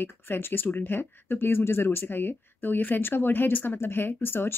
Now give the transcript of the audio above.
एक फ्रेंच के स्टूडेंट हैं, तो प्लीज़ मुझे ज़रूर सिखाइए। तो ये फ्रेंच का वर्ड है जिसका मतलब है टू सर्च।